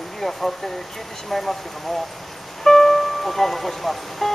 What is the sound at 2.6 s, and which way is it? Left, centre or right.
Music, centre.